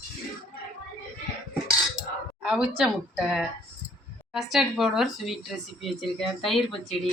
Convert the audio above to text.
அவிச்ச முட்டை, custard powder sweet recipe வச்சுருக்கேன். தயிர் பச்சடி.